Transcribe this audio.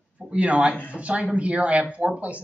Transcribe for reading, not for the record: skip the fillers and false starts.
You know, starting from here, I have 4 places.